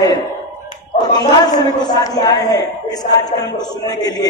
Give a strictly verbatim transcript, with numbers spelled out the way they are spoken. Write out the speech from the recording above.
और बंगाल से भी कुछ साथी आए हैं इस कार्यक्रम को सुनने के लिए।